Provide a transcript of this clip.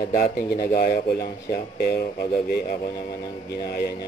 Dating ginagaya ko lang siya pero kagabi ako naman ang ginaya niya.